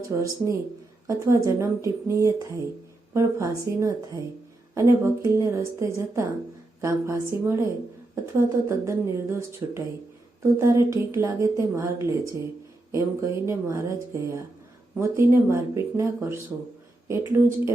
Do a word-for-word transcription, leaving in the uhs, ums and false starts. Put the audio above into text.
વર્ષની અથવા જનમ ટીપણીએ થાય, પણ ફાંસી ન થાય. અને વકીલને રસ્તે જતાં કાં ફાંસી મળે અથવા તો તદ્દન નિર્દોષ છૂટાય. તું તારે ઠીક લાગે તે માર્ગ લેજે. એમ કહીને મહારાજ ગયા. મોતીને મારપીટ ના કરશો એટલું જ.